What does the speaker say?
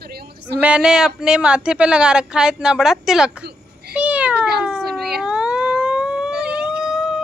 मैंने अपने माथे पे लगा रखा है इतना बड़ा तिलक।